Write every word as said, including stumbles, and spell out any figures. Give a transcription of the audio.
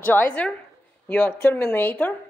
Energizer, your Terminator.